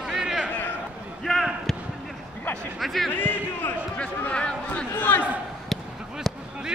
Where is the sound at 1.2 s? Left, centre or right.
Centre.